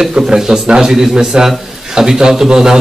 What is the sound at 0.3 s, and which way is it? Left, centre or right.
A man's voice, centre.